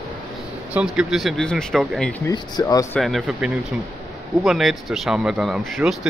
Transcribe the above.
Sonst gibt es in diesem Stock eigentlich nichts, außer eine Verbindung zum U-Bahn-Netz. Da schauen wir dann am Schluss.